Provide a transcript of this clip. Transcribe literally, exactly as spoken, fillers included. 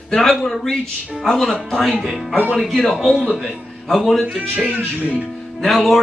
Then I want to reach, I want to find it. I want to get a hold of it. I want it to change me. Now, Lord,